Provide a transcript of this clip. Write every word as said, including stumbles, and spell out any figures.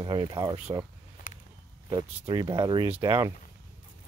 Have any power, so that's three batteries down.